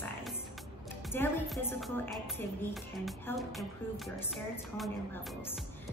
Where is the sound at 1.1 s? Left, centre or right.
Centre.